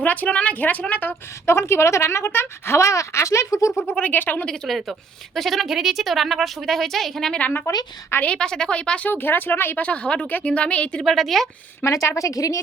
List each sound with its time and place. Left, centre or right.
0.0 s speech: left
1.5 s speech: left
3.8 s speech: left
4.4 s a woman's voice: centre
7.7 s speech: left
8.2 s a woman's voice: centre
9.0 s speech: left
9.8 s a woman's voice: centre
11.0 s a woman's voice: centre
11.9 s speech: left